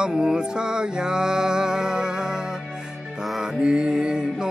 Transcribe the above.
むさや谷の。